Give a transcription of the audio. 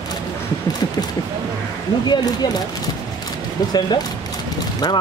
Look here, ma'am. Look center. Ma'am.